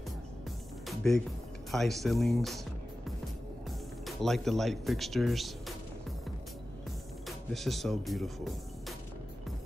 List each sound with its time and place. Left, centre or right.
0.8 s music: centre
1.7 s speech: centre
4.0 s speech: centre
7.2 s speech: centre